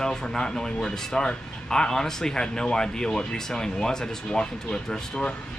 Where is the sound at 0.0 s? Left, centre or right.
Centre.